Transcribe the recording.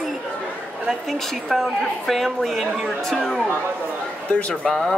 And I think she found her family in here too. There's her mom.